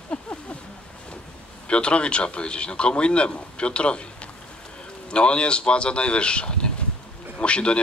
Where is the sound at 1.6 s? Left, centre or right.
Left.